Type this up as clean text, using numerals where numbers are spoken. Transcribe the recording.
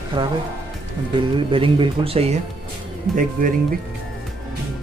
ख़राब है, बेरिंग बिल्कुल सही है, बैक बेरिंग भी।